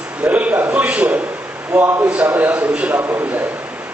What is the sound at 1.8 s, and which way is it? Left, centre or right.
Speech, right.